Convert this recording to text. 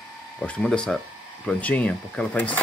Gosto muito dessa plantinha porque ela tá em